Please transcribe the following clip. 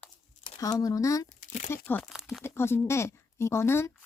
다음으로는 밑에 컷인데 이거는